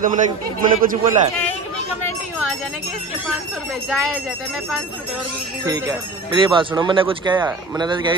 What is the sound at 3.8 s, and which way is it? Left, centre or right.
Speech, centre.